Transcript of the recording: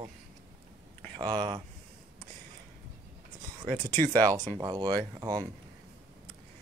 It's a 2000, by the way.